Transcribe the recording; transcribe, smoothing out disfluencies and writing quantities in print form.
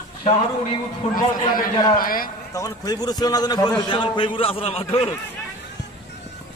Shahpur youth football ক্লাবের যারা তখন খইবুরু ছিল না জন্য গোল দিতে, এখন খইবুরু আসলে মাঠ।